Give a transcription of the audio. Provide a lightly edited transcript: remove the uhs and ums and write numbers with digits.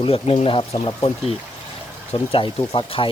เลือกหนึ่งนะครับสำหรับคนที่ สนใจตู้ฟักไข่